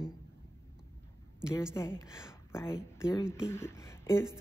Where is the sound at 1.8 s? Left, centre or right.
Centre.